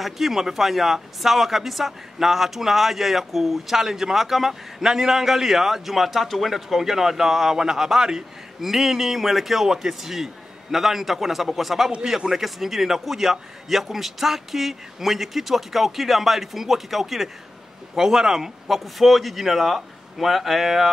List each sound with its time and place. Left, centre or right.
0.0 s speech: centre